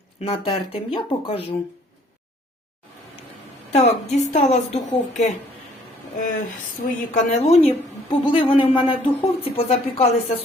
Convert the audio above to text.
Натертим я покажу. Так, дістала з духовки свої канелоні. Побули вони в мене в духовці, позапікалися.